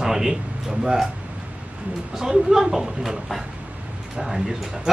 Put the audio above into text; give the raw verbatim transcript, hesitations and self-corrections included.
Pasang lagi. Coba. Pasang lagi gampang, tinggal lepas. Nah, anjir susah.